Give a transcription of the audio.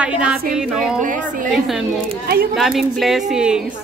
Natin, oh. Tingnan mo. Daming blessings.